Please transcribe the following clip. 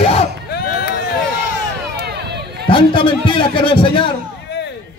Tanta mentira que nos enseñaron.